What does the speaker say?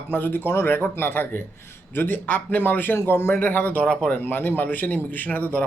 আপনার যদি কোনো রেকর্ড না থাকে, যদি আপনি মালয়েশিয়ান গভর্নমেন্টের হাতে ধরা পড়েন, মানে মালয়েশিয়ান ইমিগ্রেশনের হাতে ধরা।